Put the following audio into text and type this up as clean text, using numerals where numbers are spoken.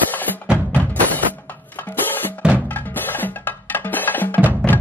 (no speech)